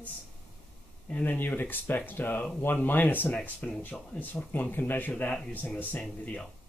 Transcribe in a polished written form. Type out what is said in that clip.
And then you would expect 1 minus an exponential. And so one can measure that using the same video.